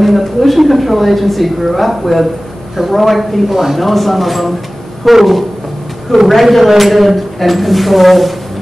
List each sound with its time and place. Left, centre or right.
0.0 s a woman's voice: centre